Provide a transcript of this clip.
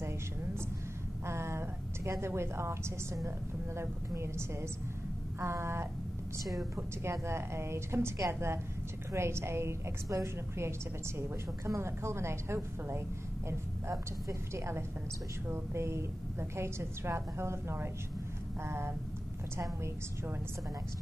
Organisations, together with artists from the local communities, to come together to create a explosion of creativity, which will culminate hopefully in up to 50 elephants, which will be located throughout the whole of Norwich for 10 weeks during the summer next year.